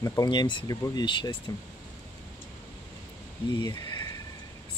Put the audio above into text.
Наполняемся любовью и счастьем. И